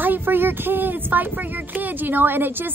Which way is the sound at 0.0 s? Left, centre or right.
Right.